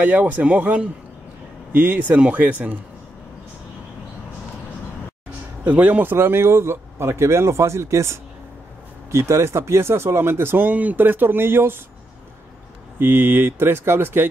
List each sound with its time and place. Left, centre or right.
0.0 s speech: right
5.6 s speech: right
6.1 s speech: right
10.7 s speech: right
13.0 s speech: right